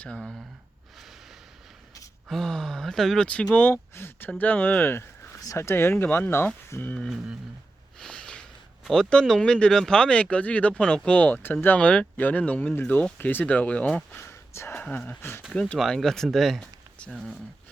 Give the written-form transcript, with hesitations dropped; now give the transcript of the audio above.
자, 일단 위로 치고 천장을 살짝 여는 게 맞나? 어떤 농민들은 밤에 꺼지게 덮어놓고 천장을 여는 농민들도 계시더라고요. 자, 그건 좀 아닌 것 같은데. 자.